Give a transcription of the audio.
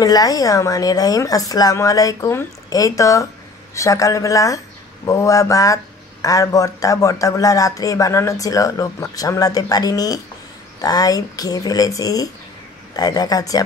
বিসমিল্লাহির রহমানির রহিম। আসসালামু আলাইকুম। এই তো সকালবেলা বউয়া ভাত আর ভর্তাগুলা রাত্রে বানানো ছিল, লোভ সামলাতে পারিনি তাই খেয়ে ফেলেছি, তাই দেখাচ্ছি।